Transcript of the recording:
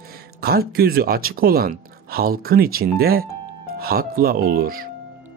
Kalp gözü açık olan halkın içinde hakla olur.